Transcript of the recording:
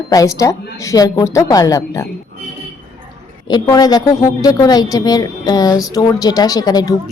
প্রাইসটা শেয়ার করতেও পারলাম না। এরপরে দেখো হোম ডেকোর আইটেমের স্টোর যেটা, সেখানে।